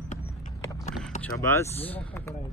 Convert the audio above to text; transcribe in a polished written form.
शाबाश।